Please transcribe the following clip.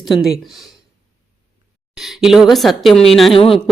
ఈలోగా సత్యం మీనా.